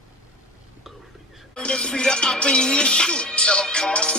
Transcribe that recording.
Goofies. Free the op and you shoot. Tell 'em come on.